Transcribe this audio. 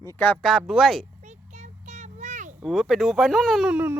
มีกาบกาบด้วย ไปกาบกาบไว้ อู้ไปดูไปนู่นนู่นนู่น